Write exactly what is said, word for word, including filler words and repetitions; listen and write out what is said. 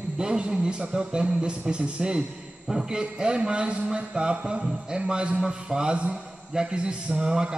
Desde o início até o término desse P C C, porque é mais uma etapa, é mais uma fase de aquisição.